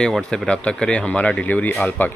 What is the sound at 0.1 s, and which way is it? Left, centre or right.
Speech, centre.